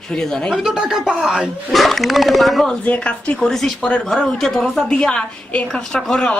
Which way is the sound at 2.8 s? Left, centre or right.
Centre.